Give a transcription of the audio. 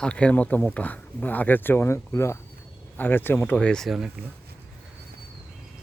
আখের মতো মোটা, বা আখের চেয়ে অনেকগুলো, আগের চেয়ে মোটো হয়েছে অনেকগুলো।